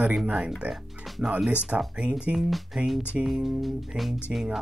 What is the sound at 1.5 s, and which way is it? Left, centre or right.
Speech, right.